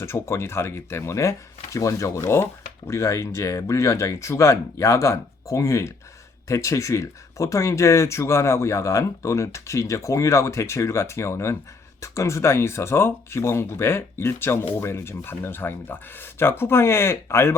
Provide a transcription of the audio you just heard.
조건이 다르기 때문에 기본적으로 우리가 이제 물류현장이 주간, 야간, 공휴일, 대체휴일, 보통 이제 주간하고 야간 또는 특히 이제 공휴일하고 대체휴일 같은 경우는 특근 수당이 있어서 기본급의 1.5배를 지금 받는 상황입니다. 자, 쿠팡의 알바.